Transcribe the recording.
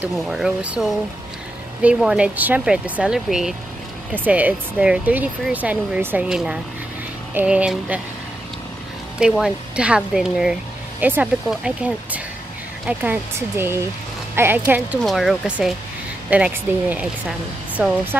Tomorrow. So, they wanted, syempre, to celebrate kasi it's their 31st anniversary na. And they want to have dinner. Eh, sabi ko, I can't today. I can't tomorrow kasi the next day na yung exam. So, sabi